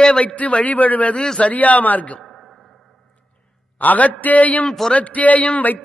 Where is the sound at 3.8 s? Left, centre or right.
Left.